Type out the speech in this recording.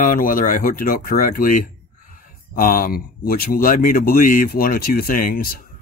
Whether I hooked it up correctly, which led me to believe one of two things.